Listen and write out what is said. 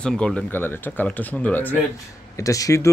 Golden colour, এটা কালারটা সুন্দর আছে। এটা সিঁদুর।